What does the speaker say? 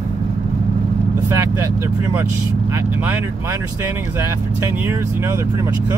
The fact that they're pretty much, my understanding is that after 10 years, you know, they're pretty much cooked.